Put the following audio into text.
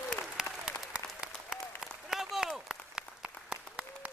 Bravo!